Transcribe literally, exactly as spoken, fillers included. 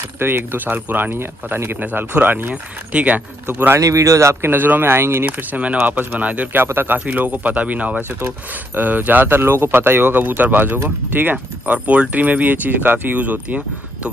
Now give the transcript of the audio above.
सकते हो एक दो साल पुरानी है, पता नहीं कितने साल पुरानी है, ठीक है। तो पुरानी वीडियोज़ आपके नज़रों में आएंगी नहीं, फिर से मैंने वापस बना दी, और क्या पता काफ़ी लोगों को पता भी ना हो, वैसे तो ज़्यादातर लोगों को पता ही होगा कबूतरबाजों को, ठीक है। और पोल्ट्री में भी ये चीज़ काफ़ी यूज़ होती है। तो।